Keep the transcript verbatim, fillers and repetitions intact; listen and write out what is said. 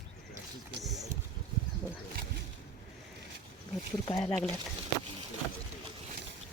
बघा. भरपूर कळ्या लागल्यात.